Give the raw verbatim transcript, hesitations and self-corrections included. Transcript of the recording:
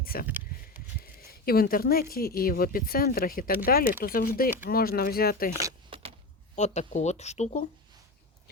І в інтернеті, і в епіцентрах, і так далі, то завжди можна взяти отаку от штуку.